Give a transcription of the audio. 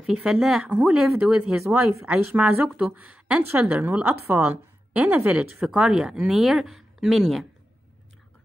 في فلاح، who lived with his wife، عايش مع زوجته، and children، والأطفال، in a village، في قرية، near Minya.